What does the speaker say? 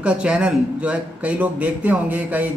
उनका चैनल जो है कई लोग देखते होंगे, कई।